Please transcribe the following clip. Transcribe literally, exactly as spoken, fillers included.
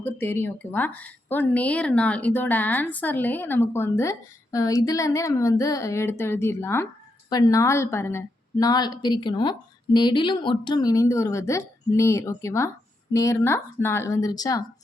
தெரியும், ஓகேவா? இப்போ நேர் நாள் இதோட ஆன்சர்லேயே நமக்கு வந்து இதுலேருந்தே நம்ம வந்து எடுத்து எழுதிடலாம். இப்போ நாள் பாருங்கள், நாள் பிரிக்கணும். நெடிலும் ஒற்றும் இணைந்து வருவது நேர், ஓகேவா? நேர்னா நாள் வந்துருச்சா?